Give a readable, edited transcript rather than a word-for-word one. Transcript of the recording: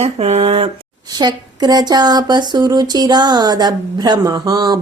शक्रचापसुरुचिरादभ्रमहा।